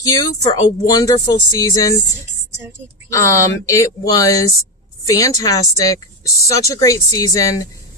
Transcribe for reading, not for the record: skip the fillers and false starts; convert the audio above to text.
You for a wonderful season. 6:30 p.m. It was fantastic. Such a great season.